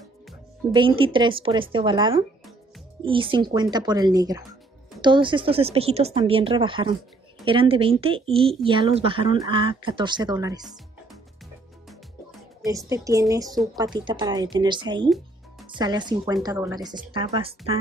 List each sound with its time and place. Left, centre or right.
0.7 s speech: centre
12.6 s speech: centre